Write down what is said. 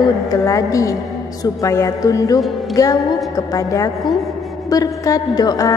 Keladi supaya tunduk gawuk kepadaku berkat doa.